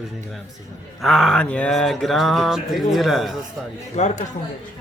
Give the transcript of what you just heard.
Już nie grałem w sezonie. A nie, Grand Rire. Zostali. Clarka stąd.